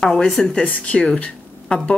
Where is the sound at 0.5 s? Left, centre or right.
Left.